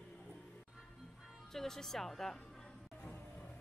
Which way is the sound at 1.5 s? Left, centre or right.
Centre.